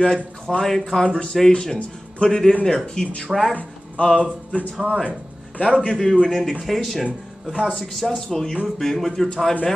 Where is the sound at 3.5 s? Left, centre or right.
Left.